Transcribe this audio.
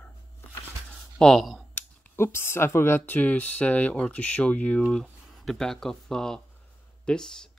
Oh, oops, I forgot to say or to show you the back of this.